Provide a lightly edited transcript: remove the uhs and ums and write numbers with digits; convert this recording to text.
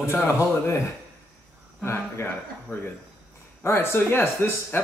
I'm trying to hold it in. All right, I got it. We're good. All right, so yes, this